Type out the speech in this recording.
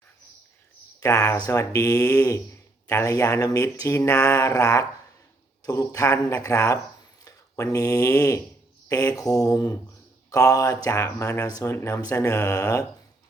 กล่าวสวัสดีกัลยาณมิตรที่น่ารัก ทุกๆท่านนะครับ วันนี้เต้คุง ก็จะมานำเสนอ